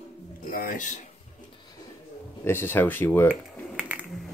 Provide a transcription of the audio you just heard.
Nice. This is how she works.